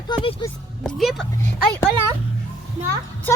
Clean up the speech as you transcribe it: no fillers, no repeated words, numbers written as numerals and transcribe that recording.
Powiedz dwie. Ej, Ola! No? Co?